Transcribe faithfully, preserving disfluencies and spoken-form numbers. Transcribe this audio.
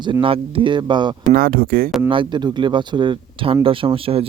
যে নাক দিয়ে বা না ঢোকে। নাক দিয়ে ঢুকলে বাছুরের ঠান্ডার সমস্যা হয়।